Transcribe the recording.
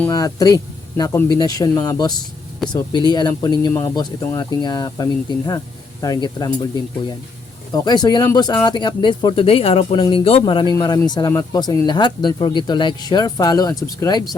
3 na kombinasyon, mga boss. So pili alam po ninyo, mga boss, itong ating pamintin ha. Target rumble din po yan. Okay, so yan lang, boss, ang ating update for today. Araw po ng linggo. Maraming maraming salamat po sa inyong lahat. Don't forget to like, share, follow, and subscribe sa